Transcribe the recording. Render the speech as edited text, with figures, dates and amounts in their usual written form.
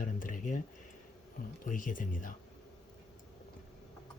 사람들에게 놓이게 됩니다.